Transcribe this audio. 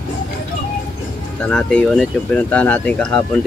Ito natin unit yung pinuntahan natin kahapon.